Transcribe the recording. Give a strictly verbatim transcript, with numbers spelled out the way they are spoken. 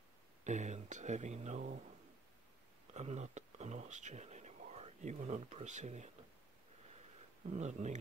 And having no, I'm not an Austrian anymore. You are not Brazilian. I'm not an